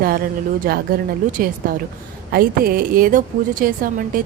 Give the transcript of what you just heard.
ధారణలు, జాగరణలు చేస్తారు. అయితే ఏదో పూజ చేశామంటే.